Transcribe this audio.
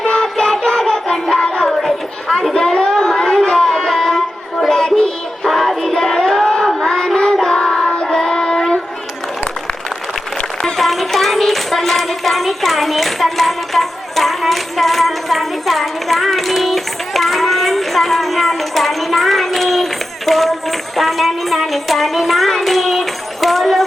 ಪ್ಯಾಟ್ಯಾಗ ಕಂಡಾಗ ಉಡದಿ ಹಾಕಿದಳೋ ಮನದಾಗ, ಉಡದಿ ಹಾಕಿದಳೋ ಮನದಾಗ. ತಾನಿ ತಾನಿ ತಂದಾನಿ ತಾನಿ ತಾನಿ ತಂದಾನಿ ತಾನ ತಾನಿ ತಾನಿ ತಾನಿ ತಾನಿ ತಾನಾನ್ ತಾನಾನಿ ತಾನಿ ನಾನಿ ಕೋಲು ತಾನಾನಿ ನಾನಿ ತಾನಿ ನಾನಿ ಕೋಲು.